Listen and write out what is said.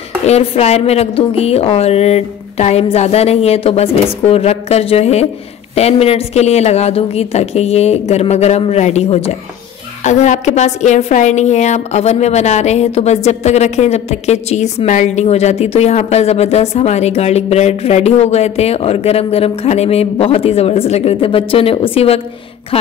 Air fryer में रख दूँगी और टाइम ज़्यादा नहीं है तो बस मैं इसको रख कर जो है 10 मिनट्स के लिए लगा दूँगी ताकि ये गर्मा गर्म रेडी हो जाए। अगर आपके पास एयर फ्रायर नहीं है, आप ओवन में बना रहे हैं, तो बस जब तक रखें जब तक कि चीज़ मेल्ट नहीं हो जाती। तो यहाँ पर ज़बरदस्त हमारे garlic bread ready हो गए थे और गरम गरम खाने में बहुत ही ज़बरदस्त लग रहे थे। बच्चों ने उसी वक्त खा।